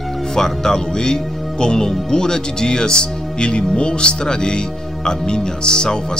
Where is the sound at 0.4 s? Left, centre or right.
Centre.